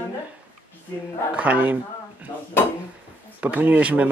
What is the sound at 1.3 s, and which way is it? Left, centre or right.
Speech, right.